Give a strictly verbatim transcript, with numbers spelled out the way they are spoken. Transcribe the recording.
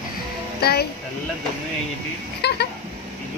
എല്ലാം തിന്നു കഴിഞ്ഞിട്ട്.